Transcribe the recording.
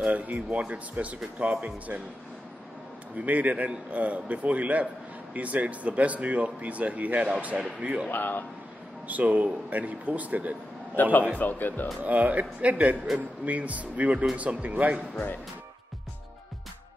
He wanted specific toppings, and we made it. And before he left, he said it's the best New York pizza he had outside of New York. Wow. So, and he posted it. That probably felt good, though. It did. It means we were doing something right. Right.